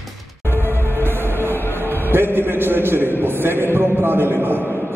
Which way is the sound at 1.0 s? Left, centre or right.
Right.